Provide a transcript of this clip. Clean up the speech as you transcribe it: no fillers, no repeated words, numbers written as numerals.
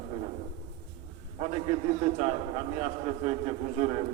অনেকে দিতে চায়, আমি আসলে তো এই যে হুজুরের।